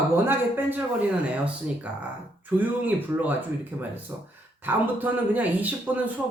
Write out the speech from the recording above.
워낙에 뺀질거리는 애였으니까 조용히 불러가지고 이렇게 말했어. 다음부터는 그냥 20분은 수업.